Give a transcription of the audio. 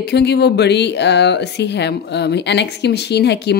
क्योंकि वो बड़ी सी है, एनेक्स की मशीन है।